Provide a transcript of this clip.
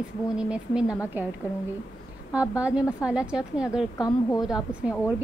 Spoon ही मैं इसमें नमक ऐड करूँगी। आप बाद में मसाला चख लें, अगर कम हो तो आप उसमें और भी।